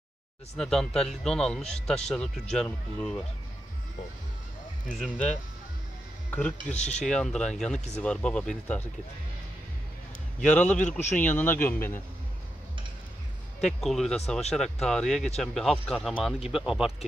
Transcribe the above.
Çevresinde dantelli don almış taşralı tüccar mutluluğu var. Yüzümde kırık bir şişeyi andıran yanık izi var baba, beni tahrik et. Yaralı bir kuşun yanına göm beni. Tek koluyla savaşarak tarihe geçen bir halk kahramanı gibi abart.